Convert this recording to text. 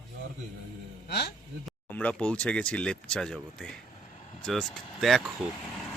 আমরা পৌঁছে গেছি লেপচা জগতে। জাস্ট দেখো।